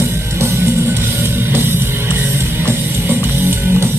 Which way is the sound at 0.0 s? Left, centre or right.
Right.